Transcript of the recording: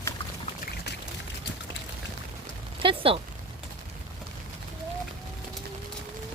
됐어.